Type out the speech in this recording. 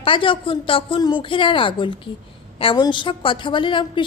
যখন তখন মুখের আর আগল কি, এমন সব কথা বলে রামকৃষ্ণ।